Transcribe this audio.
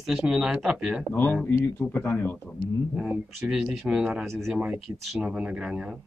Jesteśmy na etapie. No i tu pytanie o to. Przywieźliśmy na razie z Jamajki trzy nowe nagrania.